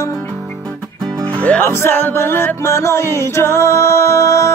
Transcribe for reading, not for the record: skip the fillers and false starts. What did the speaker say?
Afzal bilibman oyijon.